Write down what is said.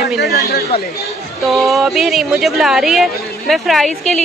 मिलेंगे। तो अभी हरीम मुझे बुला रही है, मैं फ्राइज़ के लिए।